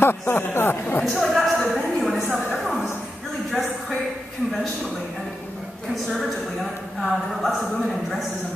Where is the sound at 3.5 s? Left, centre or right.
Centre.